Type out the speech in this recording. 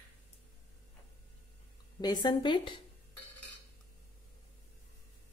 बेसन पीठ.